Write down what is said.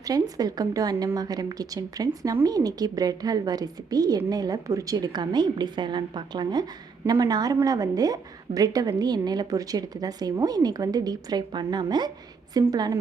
Friends, welcome to Annam Agaram kitchen. Friends, நம்ம இன்றைக்கி bread halwa recipe எண்ணெயில் பொரிச்சு எடுக்காமல் எப்படி செய்யலான்னு பார்க்கலாங்க. நம்ம நார்மலாக வந்து ப்ரெட்டை வந்து எண்ணெயில் பொரிச்சு எடுத்து தான் செய்வோம். இன்றைக்கி வந்து டீப் ஃப்ரை பண்ணாமல் சிம்பிளான